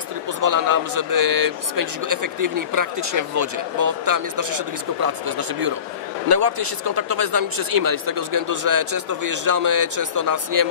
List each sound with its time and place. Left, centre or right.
0.4 s speech: right